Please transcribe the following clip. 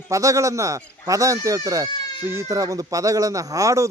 ಪದಗಳನ್ನು ಪದ ಅಂತ ಹೇಳ್ತಾರೆ. ಸೊ ಈ ಥರ ಒಂದು ಪದಗಳನ್ನು ಹಾಡೋದು.